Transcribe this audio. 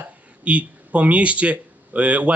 i po mieście.